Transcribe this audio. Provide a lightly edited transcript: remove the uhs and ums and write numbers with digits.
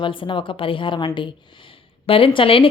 ఒక పరిహారం అండి. భరించలేని.